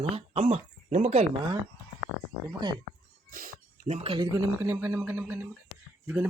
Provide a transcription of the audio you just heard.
అమ్మ నిమ్మకాయలు మా, నిమ్మకాయలు, నిమ్మకాయలు, ఇదిగో నిమ్మకాయ, నిమ్మకాయ, నిమ్మకాయ, నిమ్మకాయ, నిమ్మకాయ, ఇదిగో.